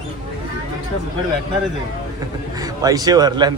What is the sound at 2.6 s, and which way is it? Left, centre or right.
Speech, centre.